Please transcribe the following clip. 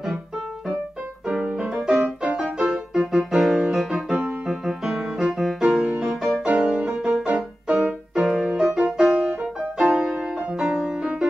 (no speech)